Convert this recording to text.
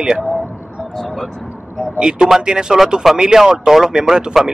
¿Y tú mantienes solo a tu familia o todos los miembros de tu familia?